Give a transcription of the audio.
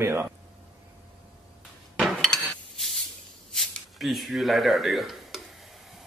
了，必须来点这个。